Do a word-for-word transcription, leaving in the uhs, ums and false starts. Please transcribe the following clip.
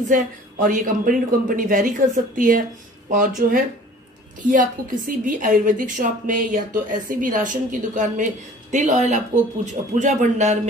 है और ये company to company very कर सकती है। और जो है ये आपको किसी भी आयुर्वेदिक शॉप में या तो ऐसे भी राशन की दुकान में तिल ऑयल आपको पूजा भंडार में।